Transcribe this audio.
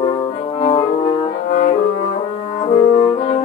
(no speech)